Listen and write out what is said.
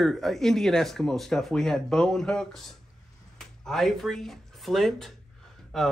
Indian Eskimo stuff. We had bone hooks, ivory, flint.